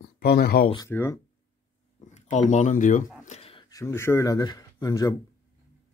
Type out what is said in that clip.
Panhard diyor. Almanın diyor. Şimdi şöyledir. Önce